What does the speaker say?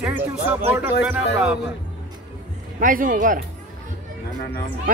Sente o sabor da cana brava. Mais um agora. Não, não, não.